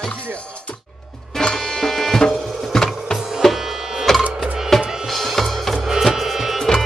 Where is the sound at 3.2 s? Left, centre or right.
Centre.